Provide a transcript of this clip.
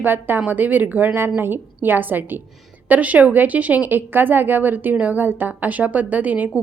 त्यामध्ये विरघळणार नाही यासाठी. तर शेवग्याची शेंग एका जाग्यावरती न घालता अशा पद्धतीने.